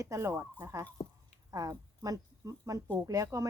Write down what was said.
ตลอดนะคะ มันปลูกแล้วก็ไม่